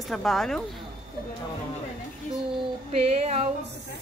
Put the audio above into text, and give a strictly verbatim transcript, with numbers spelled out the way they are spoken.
Trabalham? Do P ao